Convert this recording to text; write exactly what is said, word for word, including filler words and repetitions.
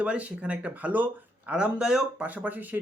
পারি সেখানে একটা ভালো আরামদায়ক, পাশাপাশি সেই।